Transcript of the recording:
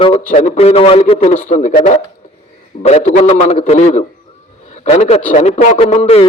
చనిపోయిన వాళ్ళకే తెలుస్తుంది కదా, బ్రతుకున్న మనకు తెలియదు. కనుక చనిపోకముందే.